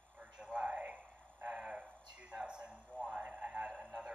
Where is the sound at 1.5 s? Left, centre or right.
Right.